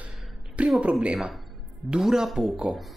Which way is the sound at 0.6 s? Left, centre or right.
Right.